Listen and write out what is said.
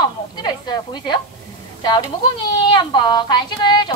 엎드려 있어요. 보이세요? 자, 우리 무궁이 한번 간식을 줘.